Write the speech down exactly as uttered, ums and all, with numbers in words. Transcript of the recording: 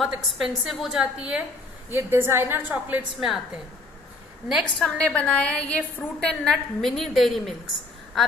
बहुत एक्सपेंसिव हो जाती है। ये डिज़ाइनर चॉकलेट्स में आते हैं। नेक्स्ट हमने बनाया है ये fruit and nut mini Dairy Milks। आप।